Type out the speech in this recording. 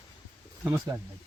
નમસ્કાર.